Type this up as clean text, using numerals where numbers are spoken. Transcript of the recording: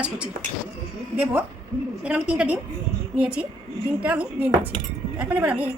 করছি, দেবো। এখানে আমি 3টা ডিম নিয়েছি, ডিমটা আমি নিয়ে নিয়েছি। এখন এবার আমি